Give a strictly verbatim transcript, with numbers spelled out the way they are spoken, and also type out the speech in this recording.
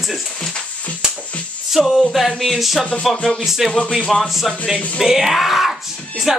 So that means shut the fuck up, we say what we want, suck dick, bitch! He's not.